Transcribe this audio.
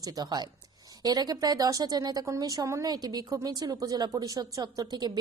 হয়। এর আগে প্রায় 10,000 নেতাকর্মীর সমন্বয়ে একটি বিক্ষোভ মিছিল উপজেলা পরিষদ চত্বর থেকে।